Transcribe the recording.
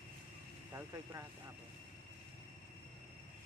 តើឃើញប្រាស្អាត។